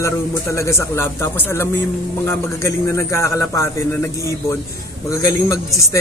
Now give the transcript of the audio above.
Laro mo talaga sa club, tapos alam mo yung mga magagaling na nagkakalapate na nag-iibon, magagaling mag-sistema.